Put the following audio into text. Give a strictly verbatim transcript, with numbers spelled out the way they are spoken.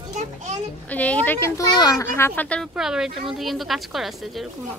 এটা কিন্তু হাফ হাতার উপর, আবার এটার মধ্যে কিন্তু কাজ করা আছে যেরকম।